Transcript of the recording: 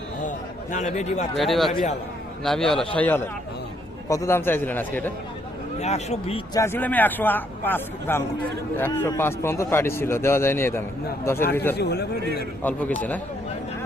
না না, বেটি বাচ্চা। বেটি বাচ্চা। নাভিওয়ালা, শাহিওয়ালা। কত দাম চাইছিলেন আজকে এটা? 120 চাইছিলাম, 105 দাম করছি। 105 পর্যন্ত পার্টি ছিল, দেওয়া যায়নি এই দামে। 10-এর ভিতর। কিছু হলে পরে দিলাম। অল্প কিছু না।